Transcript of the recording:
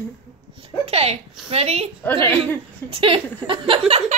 Okay, ready? Okay. 3, 2.